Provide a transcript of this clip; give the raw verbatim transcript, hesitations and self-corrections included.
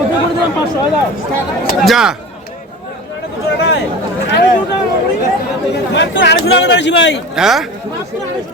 করে দিলাম পাঁচশো দাও। যা। মাত্র আড়াইশো টাকা পাইছি ভাই। হ্যাঁ।